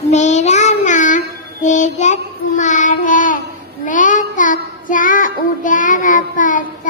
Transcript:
मेरा नाम तेजस कुमार है। मैं कक्षा उदय में पढ़ता।